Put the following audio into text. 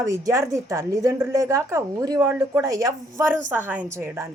విద్యార్థి తల్లిదండ్రులే గాక ఊరి వాళ్ళు కూడా ఎవ్వరూ సహాయం చేయడానికి.